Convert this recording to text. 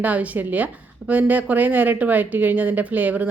ആവശ്യമില്ല. അപ്പോൾ ഇതിന്റെ കുറേ നേരമായിട്ട് വഴറ്റി കഴിഞ്ഞാൽ അതിന്റെ ഫ്ലേവർ.